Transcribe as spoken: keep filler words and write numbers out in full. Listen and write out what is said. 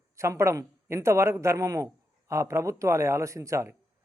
చంపడం ఎంతవరకు ధర్మమో ఆ ప్రభుత్వాలే ఆలోచించాలి.